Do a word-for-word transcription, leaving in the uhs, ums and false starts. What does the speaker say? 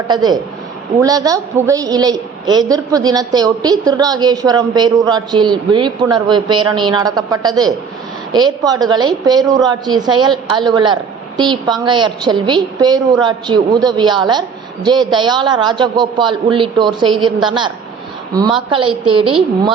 பட்டது. உலக புகையிலை எதிர்ப்பு தினத்தையொட்டி திருநாகேஸ்வரம் பேரூராட்சியில் விழிப்புணர்வு பேரணி நடத்தப்பட்டது. ஏற்பாடுகளை பேரூராட்சி செயல் அலுவலர் டி. பங்கையர்செல்வி, பேரூராட்சி உதவியாளர் ஜே. தயாள ராஜகோபால் உள்ளிட்டோர் செய்திருந்தனர். மக்களை தேடி.